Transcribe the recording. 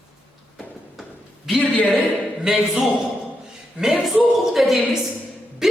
Bir diğeri mevzu hukuk. Mevzu hukuk dediğimiz bir